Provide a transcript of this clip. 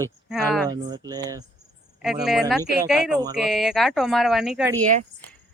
હાલવાનું એટલે. એટલે નક્કી કર્યું કે એક આટો મારવા નીકળીએ.